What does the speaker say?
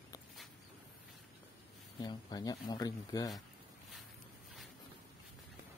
Yang banyak moringa.